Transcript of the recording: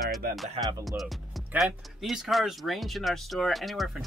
Them to have a load. Okay, these cars range in our store anywhere from